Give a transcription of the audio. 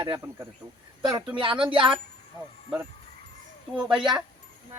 आपण करतो. तर तुम्ही आनंदी आहात? हो. बरं, तू भैया?